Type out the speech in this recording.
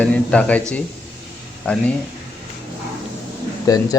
टाकायची आणि त्यांच्या.